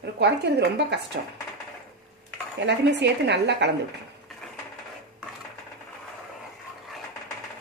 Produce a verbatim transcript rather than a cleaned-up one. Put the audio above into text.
குறைக்கிறது ரொம்ப கஷ்டம். எல்லாத்தையுமே சேர்த்து நல்லா கலந்து விட்டுரும்.